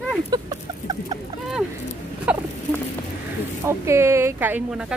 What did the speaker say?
Okay, kain muna kami.